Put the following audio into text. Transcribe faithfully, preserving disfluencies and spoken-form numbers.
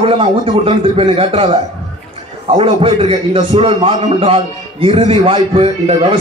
நான் ஊத்தி கொடுத்தேன்னு திருப்பி என்ன கேட்டுறாத. அவ்வளவு போயிட்டு இருக்கேன். இந்த சூழல் மாறணும் என்றால் இறுதி வாய்ப்பு இந்த விவசாய.